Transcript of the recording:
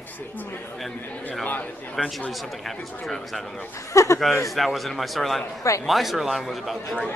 And, you know, eventually something happens with Travis, I don't know. Because that wasn't in my storyline. Right. My storyline was about Drake.